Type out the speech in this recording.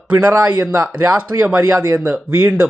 പിണറായി എന്ന രാഷ്ട്രീയ മര്യാദയെന്ന് വീണ്ടും.